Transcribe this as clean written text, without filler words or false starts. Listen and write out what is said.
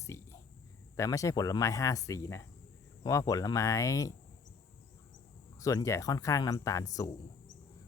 สี แต่ไม่ใช่ผลไม้5สีนะ เพราะว่าผลไม้ ส่วนใหญ่ค่อนข้างน้ำตาลสูง